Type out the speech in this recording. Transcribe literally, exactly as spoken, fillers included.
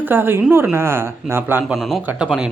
இதுக்காக இன்னொரு நான் நான் பிளான் பண்ணணும். கட்டப்பனை.